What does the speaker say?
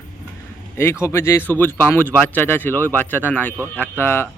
এই খোপে যেই সবুজ পামুজ বাচ্চাটা ছিল ওই বাচ্চাটা নাইকো একটা।